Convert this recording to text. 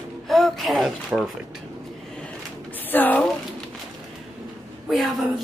Okay. That's perfect. So, we have a